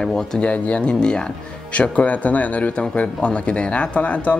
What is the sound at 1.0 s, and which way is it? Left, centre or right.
Speech, left.